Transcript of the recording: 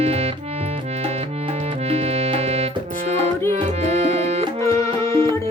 শরীরের।